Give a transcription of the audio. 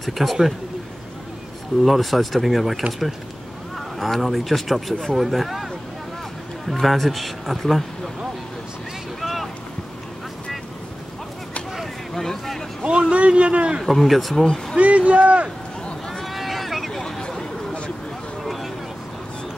To Casper. A lot of sidestepping there by Casper. And Ollie just drops it forward there. Advantage, Attila. Robin gets the ball.